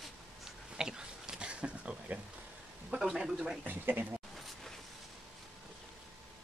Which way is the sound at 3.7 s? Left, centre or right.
Right.